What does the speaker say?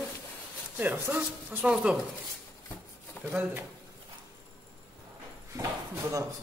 Αυτά, ας πάμε στο όπλο. Το καλύτερο. Μην πετάμε αυτό.